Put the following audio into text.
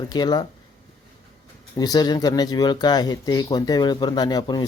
तारखेला विसर्जन करण्याची वेळ काय आहे, ते कोणत्या वेळेपर्यंत आणि आपण.